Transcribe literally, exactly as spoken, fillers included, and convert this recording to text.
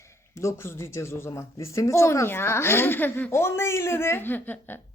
dokuz diyeceğiz o zaman. Listemiz çok az. on ya. on, on ne ileri?